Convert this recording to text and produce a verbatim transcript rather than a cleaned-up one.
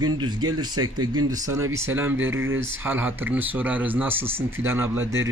Gündüz gelirsek de gündüz sana bir selam veririz. Hal hatırını sorarız. Nasılsın filan abla deriz.